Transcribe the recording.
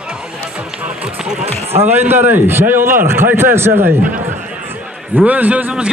Ағайындар, ей, жаяулар, қайтайықшы, ағайын. Өз өзімізге.